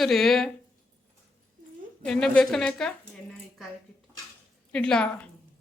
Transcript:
ಸರಿ, ಎಣ್ಣೆ ಬೇಕನೇಕ? ಎಣ್ಣೆ ಕಾಯಕ್ಕಿಟ್ಟು. ಇಡ್ಲಾ?